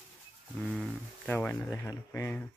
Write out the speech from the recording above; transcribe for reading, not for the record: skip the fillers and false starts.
Está bueno, déjalo pues.